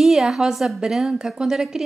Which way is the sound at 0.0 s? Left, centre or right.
Centre.